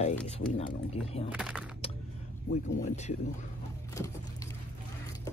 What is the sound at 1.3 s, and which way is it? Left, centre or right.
Speech, centre.